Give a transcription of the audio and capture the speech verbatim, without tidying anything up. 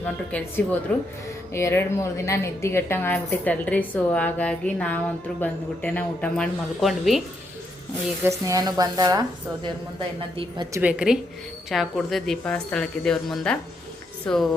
ಯಜಮಾನ್ರು ಕೆಲ್ಸಿಗೆ ಹೋದರು. ಎರಡು ಮೂರು ದಿನ ನಿದ್ದಿಗೆಟ್ಟಂಗೆ ಆಗ್ಬಿಟ್ಟಿತ್ತಲ್ರಿ. ಸೊ ಹಾಗಾಗಿ ನಾವಂತೂ ಬಂದ್ಬಿಟ್ಟೆನ ಊಟ ಮಾಡಿ ಮಲ್ಕೊಂಡ್ವಿ. ಈಗ ಸ್ನೇಹನು ಬಂದಾಳ. ಸೊ ದೇವ್ರ ಮುಂದೆ ಇನ್ನೂ ದೀಪ ಹಚ್ಬೇಕ್ರಿ. ಚಹಾ ಕುಡ್ದು ದೀಪ ಹಚ್ತಾಳಕಿ ದೇವ್ರ ಮುಂದೆ. ಸೊ.